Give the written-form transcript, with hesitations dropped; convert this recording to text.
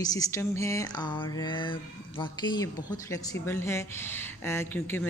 System है और वाकई ये बहुत फ्लेक्सिबल है, क्योंकि मैं।